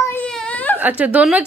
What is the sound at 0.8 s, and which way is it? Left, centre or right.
Speech, centre.